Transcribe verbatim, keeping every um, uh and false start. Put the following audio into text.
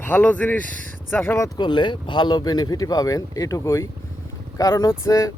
ভালো জিনিস চাষাবাদ করলে ভালো বেনিফিটই পাবেন, এটুকুই। কারণ হচ্ছে।